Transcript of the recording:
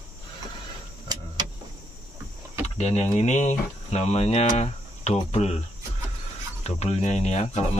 Dan yang ini namanya double. Doublenya ini ya, kalau.